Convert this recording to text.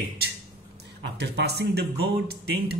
After passing the board 10th.